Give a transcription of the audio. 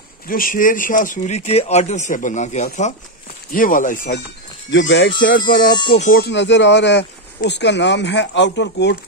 जो शेर शाह सूरी के ऑर्डर से बना गया था। ये वाला हिस्सा जो बैक साइड पर आपको फोर्ट नजर आ रहा है उसका नाम है आउटर कोर्ट।